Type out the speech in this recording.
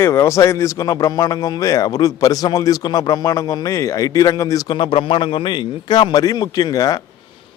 వ్యవసాయం తీసుకున్న బ్రహ్మాండంగా ఉంది, అభివృద్ధి పరిశ్రమలు తీసుకున్న బ్రహ్మాండంగా ఉన్నాయి, IT రంగం తీసుకున్న బ్రహ్మాండంగా ఉన్నాయి. ఇంకా మరీ ముఖ్యంగా